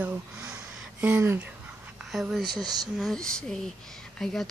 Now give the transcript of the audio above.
And I was just gonna say I got.